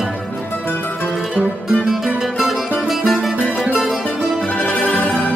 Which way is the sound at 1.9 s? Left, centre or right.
Centre.